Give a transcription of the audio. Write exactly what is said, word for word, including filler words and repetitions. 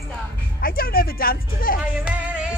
I don't know the dance to this. Are you ready?